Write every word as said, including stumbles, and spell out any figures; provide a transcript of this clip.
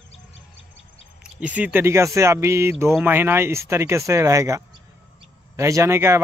इसी तरीक़ा से अभी दो महीना इस तरीके से रहेगा। रह जाने के।